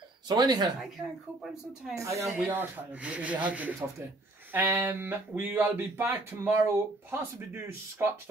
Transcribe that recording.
So anyhow. I can't cope. I'm so tired. I am. We are tired. It has been a tough day. We will be back tomorrow. Possibly do Scotch.